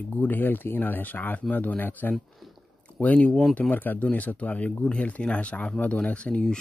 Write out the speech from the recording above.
Good health, inaad hesho caafimaad wanaagsan. When you want, markaad doonayso, to have a good health, inaad hesho caafimaad wanaagsan, you.